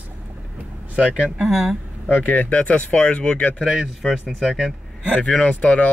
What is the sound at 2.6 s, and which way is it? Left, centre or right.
Speech, left.